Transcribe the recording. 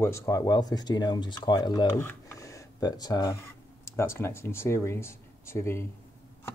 Works quite well. 15 ohms is quite a low, but that's connected in series to the